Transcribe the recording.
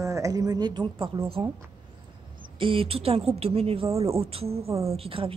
Elle est menée donc par Laurent et tout un groupe de bénévoles autour qui gravitent.